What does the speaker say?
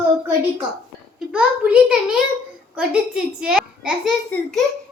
கொதிக்கும். இப்போ புளி தண்ணி கொதிச்சிச்சு. ரசத்துக்கு.